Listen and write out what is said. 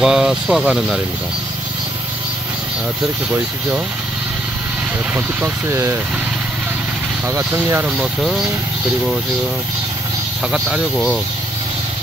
수확하는 날입니다. 저렇게 보이시죠? 콘티박스에 사과 정리하는 모습, 그리고 지금 사과 따려고.